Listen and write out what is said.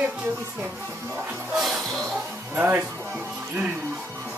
If Julie's here. Nice one. Jeez.